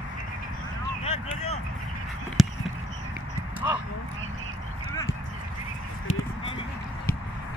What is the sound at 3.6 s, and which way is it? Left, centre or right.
Speech, centre.